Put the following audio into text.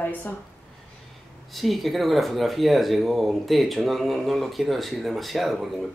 Eso? Sí, que creo que la fotografía llegó a un techo. No lo quiero decir demasiado porque me